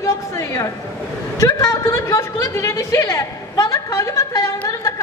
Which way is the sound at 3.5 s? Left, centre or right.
Left.